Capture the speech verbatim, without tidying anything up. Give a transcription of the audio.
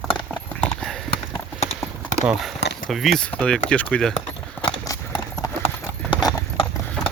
А, віз, то як тяжко йде.